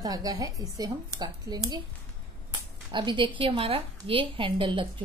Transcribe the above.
धागा है, इसे हम काट लेंगे। अभी देखिए हमारा ये हैंडल लग चुका।